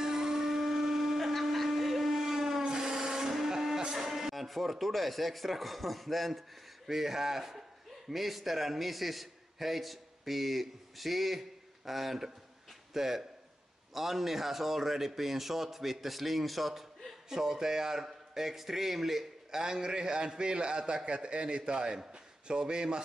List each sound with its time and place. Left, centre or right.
0.0 s a sound: centre
2.6 s wood: right
3.4 s music: centre
4.5 s speech: centre
6.9 s a man's voice: centre
17.3 s a man's voice: centre
19.5 s a man's voice: right